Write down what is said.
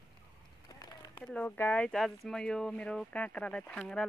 Hello guys, आज चाहिँ म यो मेरो काँक्रालाई थाङ्रा।